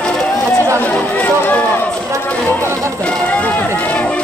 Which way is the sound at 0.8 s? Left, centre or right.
Left.